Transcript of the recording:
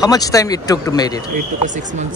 How much time it took to make it? It took us 6 months.